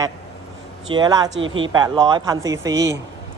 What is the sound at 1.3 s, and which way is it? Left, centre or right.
Speech, right.